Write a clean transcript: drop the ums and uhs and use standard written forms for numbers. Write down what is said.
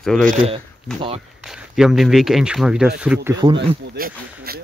So Leute, wir haben den Weg endlich mal wieder zurückgefunden.